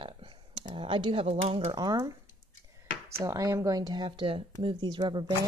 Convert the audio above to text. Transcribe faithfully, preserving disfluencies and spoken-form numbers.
Uh, I do have a longer arm, so I am going to have to move these rubber bands.